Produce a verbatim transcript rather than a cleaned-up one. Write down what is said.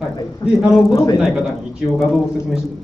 はい。で、あのご存じない方に一応画像を説明して。